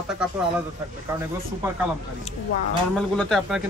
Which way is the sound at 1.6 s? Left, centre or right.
Centre.